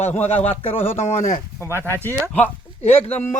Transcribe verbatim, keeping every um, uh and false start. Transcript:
હું વાત કરો છો તમને? પણ વાત સાચી છે? હા, એક નંબર.